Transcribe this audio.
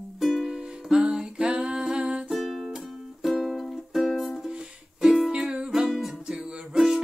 My cat. If you run into a Russian